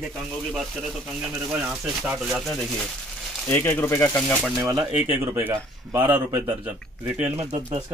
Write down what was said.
कंगों की बात करें तो कंगे मेरे को यहाँ से स्टार्ट हो जाते हैं। देखिए 1-1 रुपए का कंगा पड़ने वाला, 1-1 रुपए का, 12 रुपए दर्जन। रिटेल में 10-10 का।